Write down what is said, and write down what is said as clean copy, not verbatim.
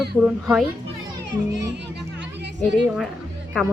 পূরণ হয়, এটাই আমার কামনা।